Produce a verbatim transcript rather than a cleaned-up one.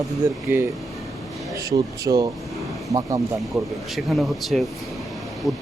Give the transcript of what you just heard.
জান্নাতীদেরকে সুউচ্চ মাকাম দান করবেন। সেখানে হচ্ছে।